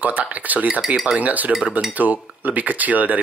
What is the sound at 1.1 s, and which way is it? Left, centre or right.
Speech, right.